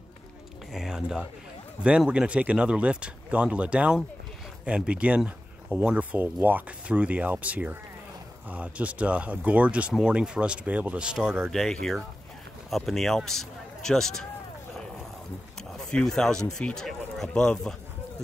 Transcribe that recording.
And then we're going to take another lift gondola down and begin a wonderful walk through the Alps here. Just a gorgeous morning for us to be able to start our day here up in the Alps, just a few thousand feet above